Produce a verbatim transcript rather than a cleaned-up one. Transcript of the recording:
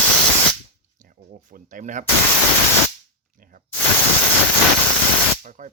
เนี่ยโอ้โหฝุ่นเต็มเลยครับ นี่ครับ ค่อยๆ